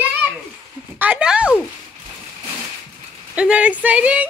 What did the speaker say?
I know! Isn't that exciting?